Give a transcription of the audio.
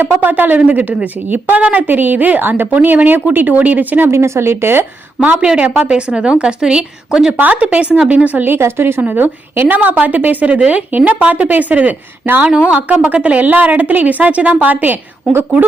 எப்ப பார்த்தாலும் இருந்துகிட்டு இருந்துச்சு. இப்பதானே தெரியுது அந்த பொண்ணு எவனையோ கூட்டிட்டு ஓடிருச்சுன்னு அப்படின்னு சொல்லிட்டு மாப்பிள்ளையோட அப்பா பேசுனதும் கஸ்தூரி கொஞ்சம் பார்த்து பேசுங்க அப்படின்னு சொல்லி கஸ்தூரி சொன்னதும், என்னம்மா பார்த்து பேசுறது, என்ன பார்த்து பேசுறது, நானும் அக்கம் பக்கத்துல எல்லா இடத்துலயும் விசாரிச்சு தான் பார்த்தேன், உங்க